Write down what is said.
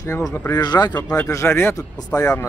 Не нужно приезжать, вот на этой жаре тут постоянно.